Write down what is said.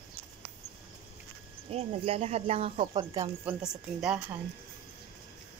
Ayan, naglalakad lang ako pag punta sa tindahan.